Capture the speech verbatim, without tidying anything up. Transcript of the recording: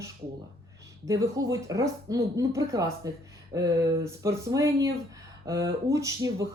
Школа, де виховують раз, ну, ну, прекрасних е, спортсменів, е, учнів.